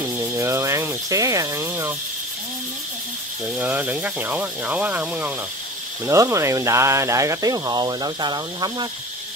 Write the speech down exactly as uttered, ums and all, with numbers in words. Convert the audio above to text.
Mình ngừa mà ăn mình xé ra ăn ngon. Đừng đừng cắt nhỏ quá, nhỏ quá không có ngon đâu. Mình ướp cái này mình đợi đợi cả tiếng đồng hồ mà đâu sao đâu, nó thấm hết.